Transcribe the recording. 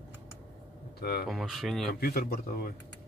Это по машине. Компьютер бортовой.